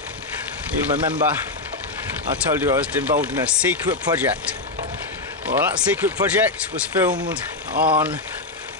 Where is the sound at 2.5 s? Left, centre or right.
Centre.